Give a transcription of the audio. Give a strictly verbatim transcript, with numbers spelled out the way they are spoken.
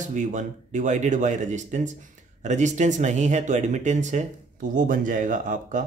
V one divided by resistance. Resistance नहीं है तो एडमिटेंस है, तो वो बन जाएगा आपका।